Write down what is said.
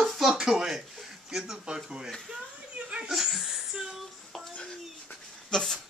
The fuck away. Get the fuck away. God, you are so funny. The